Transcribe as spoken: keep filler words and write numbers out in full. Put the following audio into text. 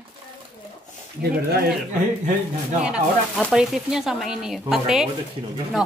De verdad, eh, eh, no, ahora Aperitifnya sama ini. Pate. No.